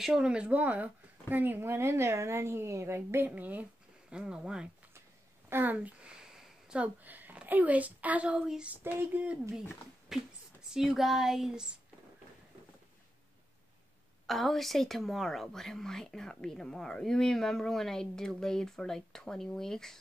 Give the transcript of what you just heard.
Showed him his ball, then he went in there, and then he, like, bit me. I don't know why. So, anyways, as always, stay good, be good, peace. See you guys. I always say tomorrow, but it might not be tomorrow. You remember when I delayed for like 20 weeks?